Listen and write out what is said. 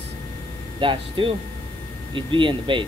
Dash 2 is be in the base.